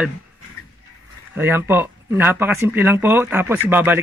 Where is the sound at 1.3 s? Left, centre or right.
Centre.